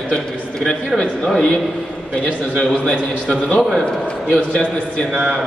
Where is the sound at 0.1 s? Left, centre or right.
Centre.